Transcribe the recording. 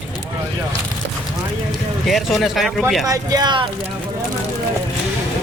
1360 રૂપિયા.